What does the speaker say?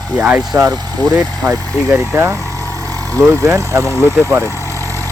এই আইসার 485 এই গাড়িটা লইবেন এবং লইতে পারেন।